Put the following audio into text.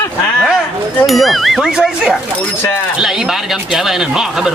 હે? એ લ્યો. ફૂલસર છે. ફૂલ છે. એટલે ઈ બાર ગામથી આવ્યા, એને ન ખબર.